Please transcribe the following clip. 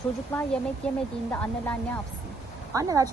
Çocuklar yemek yemediğinde anneler ne yapsın? Anneler.